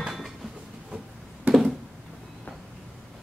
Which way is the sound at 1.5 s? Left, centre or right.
Centre.